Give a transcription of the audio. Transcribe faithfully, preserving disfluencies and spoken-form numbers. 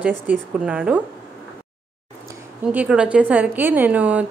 చేసి తీసుకున్నాడు. ఇంక ఇక్కడ వచ్చేసరికి నేను.